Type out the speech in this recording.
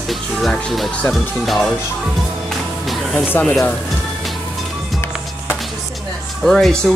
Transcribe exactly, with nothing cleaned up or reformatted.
Which is actually like seventeen dollars. 감사합니다. All right, so.